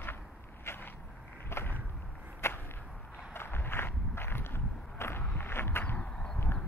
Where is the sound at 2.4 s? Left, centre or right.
Left.